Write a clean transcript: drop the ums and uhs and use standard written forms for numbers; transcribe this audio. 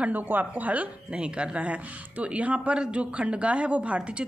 खंडों को आपको हल नहीं करना है। तो यहाँ पर जो खंडगा है वो भारतीय।